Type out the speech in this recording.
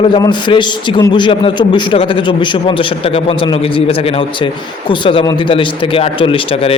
যেমন ফ্রেশ চিকন ভুসি আপনার 2400 টাকা থেকে 2450 টাকা 55 কেজি বেচা কেনা হচ্ছে। খুচরা যেমন 43 থেকে 48 টাকা।